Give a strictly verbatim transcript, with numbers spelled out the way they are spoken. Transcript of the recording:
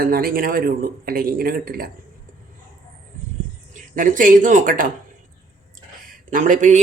എന്നാലേ ഇങ്ങനെ വരുള്ളൂ, അല്ലെങ്കിൽ ഇങ്ങനെ കിട്ടില്ല. എന്നാലും ചെയ്ത് നോക്കട്ടോ. നമ്മളിപ്പോൾ ഈ.